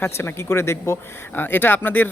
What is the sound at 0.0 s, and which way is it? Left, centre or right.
Speech, left.